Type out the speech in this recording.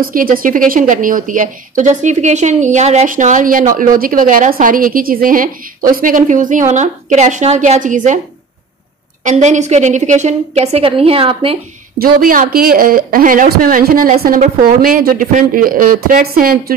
उसकी जस्टिफिकेशन करनी होती है। तो जस्टिफिकेशन या रैशनल या लॉजिक वगैरह सारी एक ही चीज़ें हैं, तो इसमें कंफ्यूज नहीं होना कि रैशनल क्या चीज़ है। एंड then इसकी आइडेंटिफिकेशन कैसे करनी है आपने, जो भी आपकी हैंडआउट्स में मेंशन है लेसन नंबर 4 में, जो डिफरेंट थ्रेट्स हैं।